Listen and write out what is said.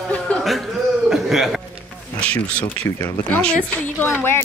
My shoes so cute, you all. Look at my shoes. Don't whisper, you going to wear.